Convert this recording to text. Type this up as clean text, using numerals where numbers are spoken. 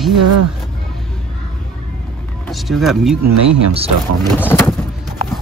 Yeah. Still got Mutant Mayhem stuff on this.